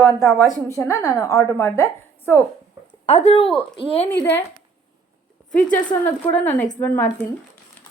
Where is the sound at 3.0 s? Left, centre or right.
Left.